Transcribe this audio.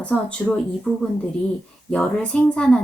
주로 이 부분들이 열을 생산하는